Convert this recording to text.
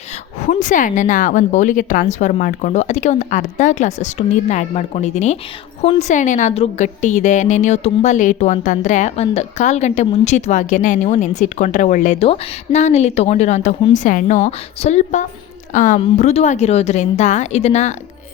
ಹುಣಸೆ ಹಣ್ಣನ್ನು ಒಂದು ಬೌಲಿಗೆ ಟ್ರಾನ್ಸ್ಫರ್ ಮಾಡಿಕೊಂಡು ಅದಕ್ಕೆ ಒಂದು ಅರ್ಧ ಗ್ಲಾಸಷ್ಟು ನೀರನ್ನ ಆ್ಯಡ್ ಮಾಡ್ಕೊಂಡಿದ್ದೀನಿ. ಹುಣಸೆ ಹಣ್ಣು ಏನಾದರೂ ಗಟ್ಟಿ ಇದೆ, ನೆನೆಯೋ ತುಂಬ ಲೇಟು ಅಂತಂದರೆ ಒಂದು ಕಾಲು ಗಂಟೆ ಮುಂಚಿತವಾಗಿಯೇ ನೀವು ನೆನೆಸಿಟ್ಕೊಂಡ್ರೆ ಒಳ್ಳೆಯದು. ನಾನಿಲ್ಲಿ ತೊಗೊಂಡಿರೋಂಥ ಹುಣಸೆ ಹಣ್ಣು ಸ್ವಲ್ಪ ಮೃದುವಾಗಿರೋದ್ರಿಂದ ಇದನ್ನು.